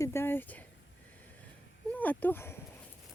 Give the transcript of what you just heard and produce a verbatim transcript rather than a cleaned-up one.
Сідають. Ну, а то.